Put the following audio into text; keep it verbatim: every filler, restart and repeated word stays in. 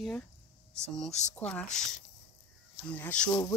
Here, some more squash. I'm not sure what.